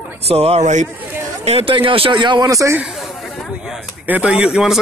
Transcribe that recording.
So, all right. Anything else y'all want to say? Anything you want to say?